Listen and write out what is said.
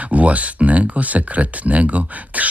Własnego, sekretnego,